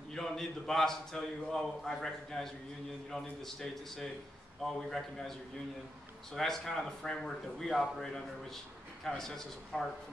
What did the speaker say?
You don't need the boss to tell you, oh, I recognize your union. You don't need the state to say, oh, we recognize your union. So that's kind of the framework that we operate under, which kind of sets us apart from